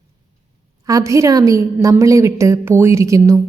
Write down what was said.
അഭിരാമി നമ്മളെ വിട്ട് പോയിരിക്കുന്നു.